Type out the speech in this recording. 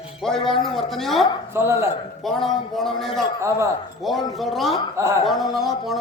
போய் வான்னு ஒருத்தனையும் சொல்லல. போனவன் போனவனே தான். ஆமா. போன்னு சொல்றான், போனவனெல்லாம் போன.